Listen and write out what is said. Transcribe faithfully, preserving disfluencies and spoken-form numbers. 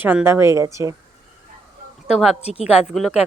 সন্ধ্যা হয়ে গেছে। তো ভাবছি কি গাছগুলোকে।